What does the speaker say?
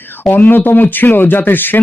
অন্যতম ছিল যাতে।